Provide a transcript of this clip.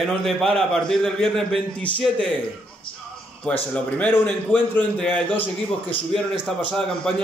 Nos depara a partir del viernes 27? Pues lo primero, un encuentro entre dos equipos que subieron esta pasada campaña.